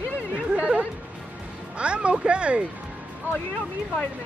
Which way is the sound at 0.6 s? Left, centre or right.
Right.